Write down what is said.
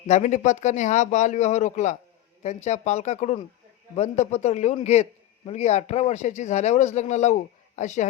दामिनी पथकाने हा बालविवाह रोखला. त्यांच्या पालकाकडून बंधपत्र लिहून घेत मुलगी 18 वर्षाची झाल्यावरच लग्न लावू अशी.